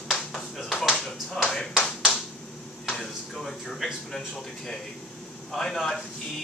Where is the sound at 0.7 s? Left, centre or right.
Centre.